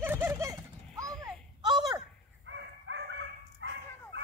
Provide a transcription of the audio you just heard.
Get it, get it, get it. Over. Over.